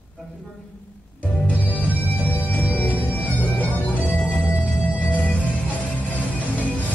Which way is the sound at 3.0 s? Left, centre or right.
Left.